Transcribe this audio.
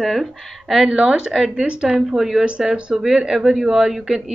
And launched at this time for yourself, so wherever you are, you can